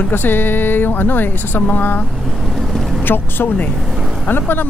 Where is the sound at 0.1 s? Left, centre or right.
Left.